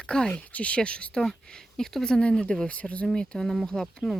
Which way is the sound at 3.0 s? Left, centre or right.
Centre.